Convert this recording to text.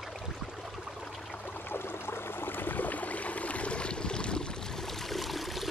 (no speech)